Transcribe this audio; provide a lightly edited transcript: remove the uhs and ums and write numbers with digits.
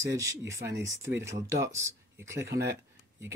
You find these three little dots, you click on it, you